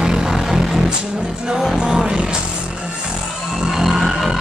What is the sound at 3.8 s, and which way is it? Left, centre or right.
Music, centre.